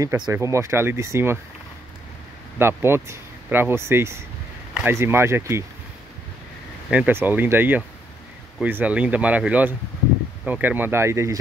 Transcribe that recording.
Pessoal, eu vou mostrar ali de cima da ponte para vocês as imagens aqui. Vendo, pessoal? Linda aí, ó. Coisa linda, maravilhosa. Então eu quero mandar aí desde já.